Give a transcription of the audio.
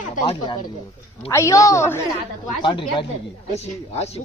बादली आणली. अयो. पांढरी बादली की. कशी अशी.